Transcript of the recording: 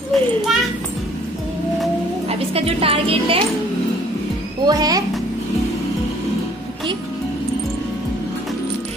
अब इसका जो टारगेट है वो है कि।